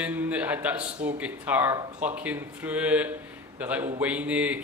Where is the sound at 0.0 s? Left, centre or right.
Centre.